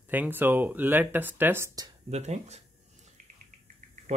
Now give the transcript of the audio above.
thing. So let us test the things.